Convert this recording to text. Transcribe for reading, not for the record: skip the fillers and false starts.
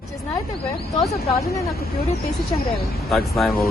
Чи знаєте ви, хто зображений на купюрі 1000 гривень? Так, знаємо.